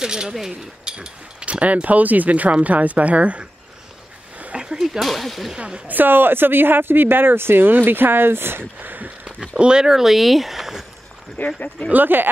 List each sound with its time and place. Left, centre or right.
0.0 s speech: centre
4.4 s a sound: right
5.0 s speech: centre
5.8 s speech: right
8.7 s a sound: right
9.6 s speech: centre
11.3 s speech: left
11.9 s speech: right